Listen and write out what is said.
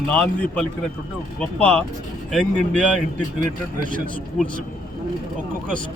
నాంది పలికినటువంటి గొప్ప Young India integrated residential schools. ఒక్కొక్క.